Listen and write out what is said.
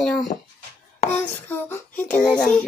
Let's go into the sea.